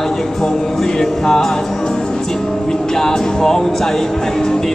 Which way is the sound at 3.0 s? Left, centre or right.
Centre.